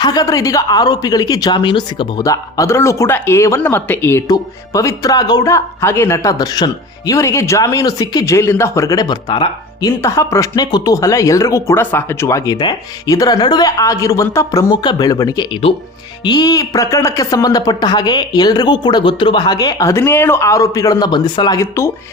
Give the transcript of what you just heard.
ಹಾಗಾದ್ರೆ ಇದೀಗ ಆರೋಪಿಗಳಿಗೆ ಜಾಮೀನು ಸಿಗಬಹುದಾ? ಅದರಲ್ಲೂ ಕೂಡ A1 ಮತ್ತೆ A2 Pavithra Gowda ಹಾಗೆ ನಟ ದರ್ಶನ್ ಇವರಿಗೆ ಜಾಮೀನು ಸಿಕ್ಕಿ ಜೈಲಿಂದ ಹೊರಗಡೆ ಬರ್ತಾರಾ? ಇಂತಹ ಪ್ರಶ್ನೆ, ಕುತೂಹಲ ಎಲ್ರಿಗೂ ಕೂಡ ಸಹಜವಾಗಿದೆ. ಇದರ ನಡುವೆ ಆಗಿರುವಂತಹ ಪ್ರಮುಖ ಬೆಳವಣಿಗೆ ಇದು. ಈ ಪ್ರಕರಣಕ್ಕೆ ಸಂಬಂಧಪಟ್ಟ ಹಾಗೆ ಎಲ್ರಿಗೂ ಕೂಡ ಗೊತ್ತಿರುವ ಹಾಗೆ 17 ಆರೋಪಿಗಳನ್ನ ಬಂಧಿಸಲಾಗಿತ್ತು.